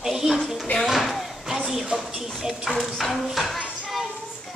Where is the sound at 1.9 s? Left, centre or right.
Centre.